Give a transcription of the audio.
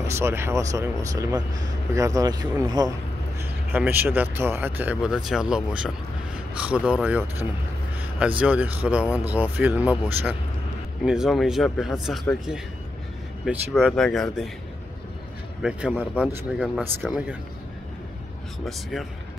صالحه و سالم و سالمه بگردانه که اونها همیشه در طاعت عبادت الله باشند، خدا را یاد کنند، از یاد خداوند غافل مباشند. نظام اینجا به حد سخته که به چی باید نگردی، به کمربندش می‌گن، مسکه می‌گن. خلاص گپ.